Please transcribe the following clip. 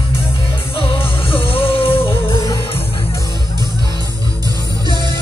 Oh, oh.